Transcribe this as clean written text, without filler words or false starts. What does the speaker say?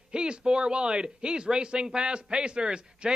He's 4 wide. He's racing past Pacers. J.